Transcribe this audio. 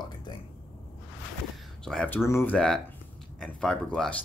Fucking thing. So I have to remove that and fiberglass.